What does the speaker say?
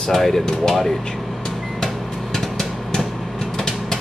Side and the wattage.